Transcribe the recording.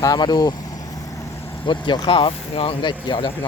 พามาดู รถเกี่ยวข้าวครับพี่น้องได้เกี่ยวแล้วพี่น้อง